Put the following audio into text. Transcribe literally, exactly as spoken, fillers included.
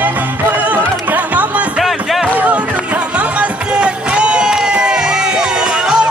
Buyur uyanamazsın. Gel, gel. Buyur uyanamazsın. Hey!